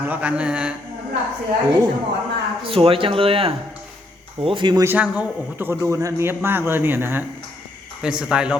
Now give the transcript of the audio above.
แล้วกันนะฮะ สำหรับเสือ โอ้ ยายสมอนมา สวยจังเลยอ่ะ โอ้ฝีมือช่างเขาโอ้โหทุกคนดูนะเนียบมากเลยเนี่ยนะฮะ เป็นสไตล์